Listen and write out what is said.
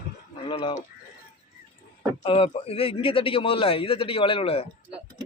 நல்ல லாபம். இது இங்கே தட்டிக்க முதல்ல, இதை தட்டிக்க வலையில உள்ள.